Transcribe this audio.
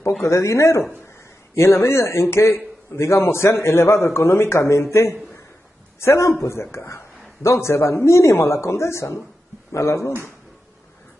Poco de dinero. Y en la medida en que, digamos, se han elevado económicamente, se van pues de acá. ¿Dónde se van? Mínimo a la Condesa, ¿no? A la Roma.